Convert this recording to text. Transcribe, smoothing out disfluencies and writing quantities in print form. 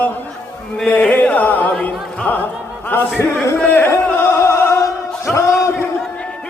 내 아민 가슴에 작은.